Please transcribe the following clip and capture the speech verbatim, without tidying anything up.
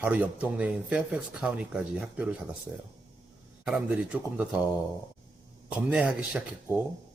바로 옆 동네인 페어팩스 카운티까지 학교를 닫았어요. 사람들이 조금 더 더 겁내하기 시작했고.